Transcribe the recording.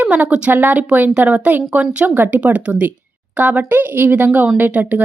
మనకు చల్లారిపోయిన తర్వాత ఇంకొంచెం గట్టి పడుతుంది కాబట్టి ఈ విధంగా ఉండేటట్టుగా.